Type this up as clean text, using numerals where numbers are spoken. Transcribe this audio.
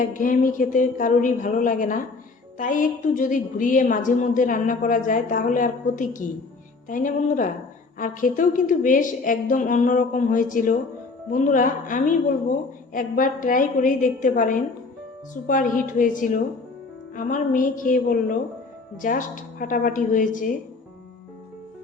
একঘেয়েমি খেতে কারোরই ভালো লাগে না, তাই একটু যদি ঘুরিয়ে মাঝে মধ্যে রান্না করা যায় তাহলে আর ক্ষতি কী, তাই না বন্ধুরা? আর খেতেও কিন্তু বেশ একদম অন্যরকম হয়েছিল। বন্ধুরা, আমি বলবো একবার ট্রাই করেই দেখতে পারেন, সুপার হিট হয়েছিল। আমার মেয়ে খেয়ে বলল জাস্ট ফাটাফাটি হয়েছে।